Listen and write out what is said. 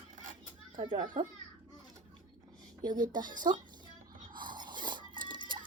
가져와서 여기다 해서.